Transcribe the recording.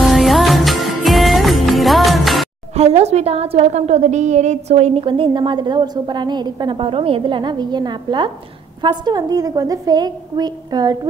Hello sweethearts, welcome to the D edit. So இன்றைக்கி வந்து இந்த மாதிரி தான் ஒரு சூப்பரான எடிட் பண்ண போகிறோம். எதுலனா விஎன் ஆப்பில். ஃபஸ்ட்டு வந்து இதுக்கு வந்து ஃபேக்.